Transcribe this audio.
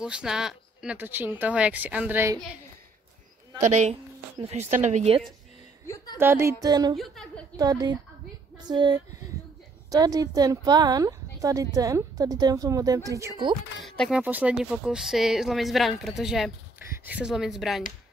Pokus na natočení toho, jak si Andrej tady, doufám, že to nevidět, tady ten pán, tady ten v tom modrém tričku, tak má poslední pokus si zlomit zbraň, protože si chce zlomit zbraň.